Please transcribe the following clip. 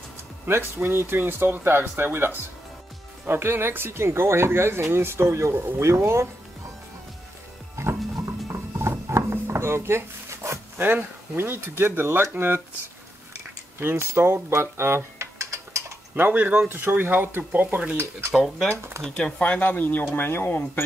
Next, we need to install the tire. Stay with us. Okay, next you can go ahead, guys, and install your wheel on. Okay, and we need to get the lug nuts installed, but now we're going to show you how to properly torque them. You can find out in your manual on page